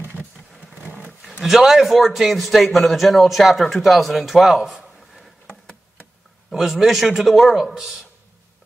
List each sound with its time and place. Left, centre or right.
0.8 s roaring cats: right
1.4 s a man's voice: centre
6.5 s a man's voice: centre